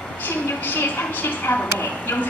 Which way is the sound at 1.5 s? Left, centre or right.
Left.